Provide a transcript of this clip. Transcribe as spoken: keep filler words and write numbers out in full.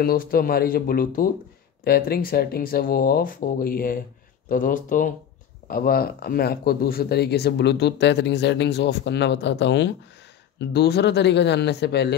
दोस्तों हमारी जो Bluetooth tethering settings है वो ऑफ हो गई है। तो दोस्तों अब मैं आपको दूसरे तरीके से Bluetooth tethering settings of करना बताता हूँ। दूसरा तरीका जानने से पहले।